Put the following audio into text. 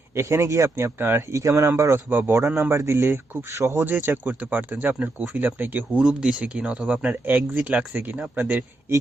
এখানে গিয়ে আপনি আপনার ইকামা নাম্বার অথবা বর্ডার নাম্বার দিলে খুব সহজে চেক করতে পারতেন যে আপনার কফিল আপনাকে হুরুপ দিছে কিনা অথবা আপনার এক্সিট লাগছে কিনা আপনাদের।